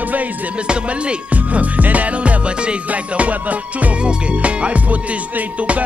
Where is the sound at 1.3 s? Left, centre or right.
Right.